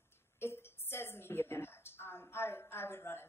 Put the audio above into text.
It says medium impact. I would run it.